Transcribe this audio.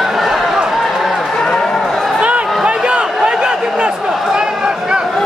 Встань! Пойдет! Пойдет немножко!